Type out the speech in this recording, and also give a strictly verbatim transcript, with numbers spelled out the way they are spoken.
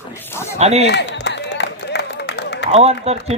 आणि अवांतर.